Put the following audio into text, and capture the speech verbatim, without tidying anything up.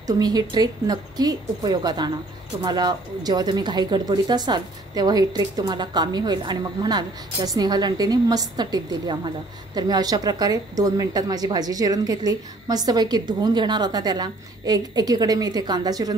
तुम्ही ही ट्रिक नक्की उपयोगात आणा. तुम्हाला जेव्हा तुम्ही घाई गडबडीत असाल तेव्हा ही ट्रिक तुम्हाला कामी होईल आणि मग म्हणाल, या स्नेहल आंटीने मस्त टिप दिली आम्हाला. तर मी अशा प्रकारे दोन मिनटात माझी भाजी चिरून घेतली, मस्तपैकी धुवून घेणार आता त्याला. एक एकीकडे मी इथे कांदा चिरून.